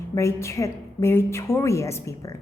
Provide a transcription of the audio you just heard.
Meritorious people.